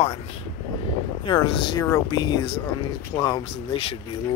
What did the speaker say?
There are zero bees on these plums, and they should be